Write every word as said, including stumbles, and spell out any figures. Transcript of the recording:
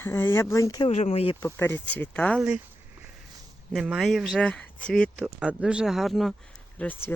Яблуньки вже мої поперецвітали, немає вже цвіту, а дуже гарно розцвіли.